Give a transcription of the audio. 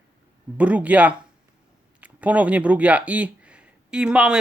Brugia, ponownie Brugia i mamy